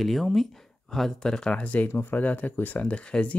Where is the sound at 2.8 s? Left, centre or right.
Left.